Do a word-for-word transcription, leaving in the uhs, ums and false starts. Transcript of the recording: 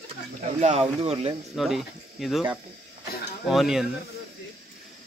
ಇಲ್ಲ, ಒಂದು ಬರ್ಲೆ. ನೋಡಿ, ಇದು ಆನಿಯನ್.